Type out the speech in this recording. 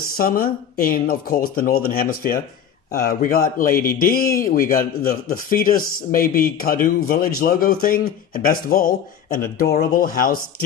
Summer in, of course, the Northern Hemisphere. We got Lady D, we got the fetus, maybe Kaadu Village logo thing, and best of all, an adorable House D.